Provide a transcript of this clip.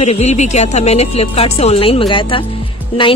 Reveal भी किया था, मैंने फ्लिपकार्ट से ऑनलाइन मंगाया था। 9।